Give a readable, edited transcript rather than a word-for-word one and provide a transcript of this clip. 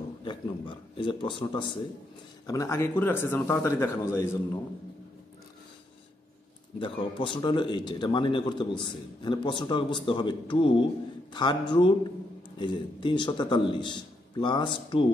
1 নম্বর এই যে প্রশ্নটা আছে, আমি আগে করে রাখছি যেন তাড়াতাড়ি দেখানো যায় এই জন্য। দেখো প্রশ্নটা হলো এইটা, এটা মানে নিয়ে করতে বলছে। এখানে প্রশ্নটা বুঝতে হবে 2 থার্ড রুট এই যে 343 প্লাস 2।